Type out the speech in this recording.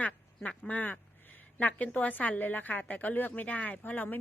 หนักมาก หนักจนตัวสั่นเลยล่ะค่ะ แต่ก็เลือกไม่ได้ เพราะเราไม่